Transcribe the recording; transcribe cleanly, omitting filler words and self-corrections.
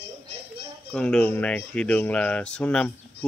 Con đường này thì đường là số 5. Khu